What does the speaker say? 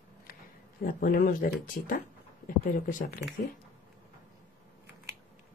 La ponemos derechita, espero que se aprecie.